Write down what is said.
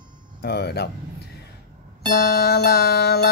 Rồi đọc la la.